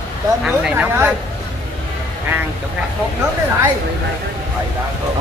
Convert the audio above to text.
Ăn này nóng lắm. Ăn chỗ khác. Một nước đi thầy.